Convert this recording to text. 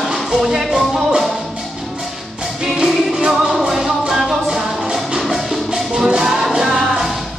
Oye, cómo va, mi niño bueno pa' gozar. Mulata.